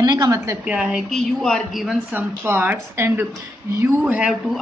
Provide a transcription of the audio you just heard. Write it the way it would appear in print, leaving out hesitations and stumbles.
कहने का मतलब क्या है कि you are given some parts and you have to